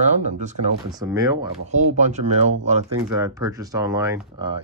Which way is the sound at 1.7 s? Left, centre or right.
Right.